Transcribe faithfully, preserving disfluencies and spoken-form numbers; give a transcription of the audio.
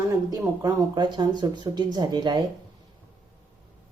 अगदी मोकळा मोकळा छान सुटसुटीत झालेला आहे.